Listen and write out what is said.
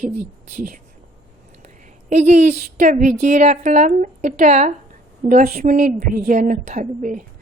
দিচ্ছি। এই যে ইস্টটা ভিজিয়ে রাখলাম, এটা 10 মিনিট ভিজানো থাকবে।